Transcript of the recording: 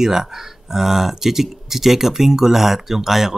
Check upin ko lahat yung kaya ko.